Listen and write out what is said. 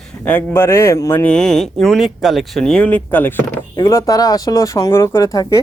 একবারে মানে unique collection, unique collection. এগুলো তারা আসলে সংগ্রহ করে থাকে।